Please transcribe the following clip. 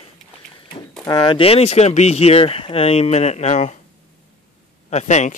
Danny's going to be here any minute now, I think.